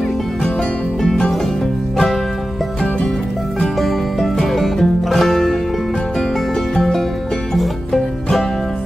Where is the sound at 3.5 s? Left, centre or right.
Centre.